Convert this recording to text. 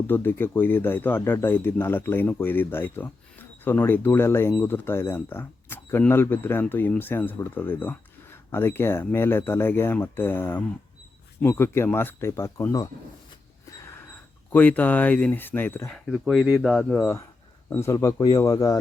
ಉದ್ದುದ್ದಕ್ಕೆ ಕೊಯ್ದಿದ್ದಾಯಿತು, ಅಡ್ಡಡ್ಡ ಇದ್ದಿದ್ದು 4 line ಕೊಯ್ದಿದ್ದಾಯಿತು. So ನೋಡಿ, ಧೂಳೆಲ್ಲ ಹೆಂಗೆ ಉದುರ್ತಾ ಇದೆ ಅಂತ. ಕಣ್ಣಲ್ಲಿ ಬಿದ್ದರೆ ಅಂತೂ ಹಿಂಸೆ ಅನಿಸ್ಬಿಡ್ತದೆ ಇದು. ಅದಕ್ಕೆ ಮೇಲೆ ತಲೆಗೆ ಮತ್ತು ಮುಖಕ್ಕೆ ಮಾಸ್ಕ್ ಟೈಪ್ ಹಾಕ್ಕೊಂಡು ಕೊಯ್ತಾ ಇದ್ದೀನಿ ಸ್ನೇಹಿತರೆ. ಇದು ಕೊಯ್ದಿದ್ದಾದ ಒಂದು ಸ್ವಲ್ಪ ಕೊಯ್ಯೋವಾಗ.